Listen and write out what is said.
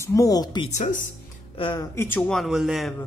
Small pizzas. Each one will have